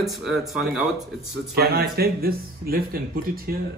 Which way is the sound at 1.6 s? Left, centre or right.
Right.